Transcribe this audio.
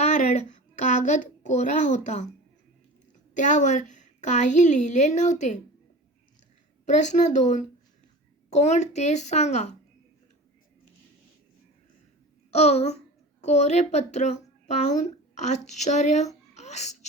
कारण कागद कोरा होता, त्यावर काही लिहिले नव्हते. प्रश्न 2. कोण ते सांगा. अ. कोरे पत्र पाहून आश्चर्य.